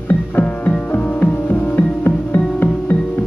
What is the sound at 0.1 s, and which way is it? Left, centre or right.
Music, left.